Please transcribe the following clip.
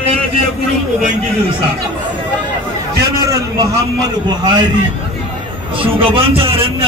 Ya je gurin Ubangijinsa. General Muhammadu Buhari, shugaban taron.